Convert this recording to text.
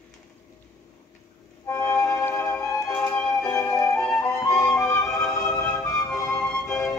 (no speech)